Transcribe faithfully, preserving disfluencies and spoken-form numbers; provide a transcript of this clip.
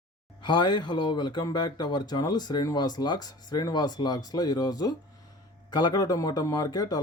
Hi, hello, welcome back to our channel Srinivas vlogs. Srinivas లాక్స్లో ఈరోజు Kalakada tomato market.